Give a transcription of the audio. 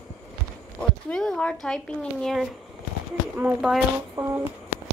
Well, it's really hard typing in your mobile phone.